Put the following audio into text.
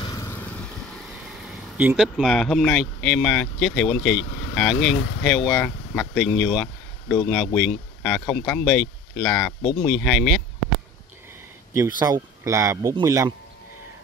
Diện tích mà hôm nay em giới thiệu anh chị ngang theo mặt tiền nhựa đường huyện 08B là 42 m, chiều sâu là 45.